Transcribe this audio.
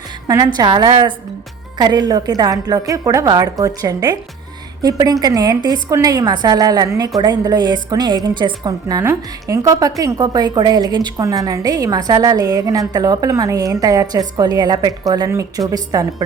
మనం చాలా కర్రీల్లోకి దాంట్లోకి కూడా వాడుకోవచ్చండి. ఇప్పుడు ఇంకా నేను తీసుకున్న ఈ మసాలాలన్నీ కూడా ఇందులో వేసుకుని వేగించేసుకుంటున్నాను. ఇంకో పక్క ఇంకో పొయ్యి కూడా వెలిగించుకున్నానండి. ఈ మసాలాలు వేగినంత లోపల మనం ఏం తయారు చేసుకోవాలి, ఎలా పెట్టుకోవాలని మీకు చూపిస్తాను ఇప్పుడు.